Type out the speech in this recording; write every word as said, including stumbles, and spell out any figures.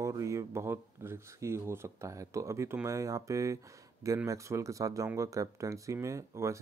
और ये बहुत रिस्की हो सकता है। तो अभी तो मैं यहाँ पे ग्लेन मैक्सवेल के साथ जाऊंगा कैप्टनसी में। वैसे।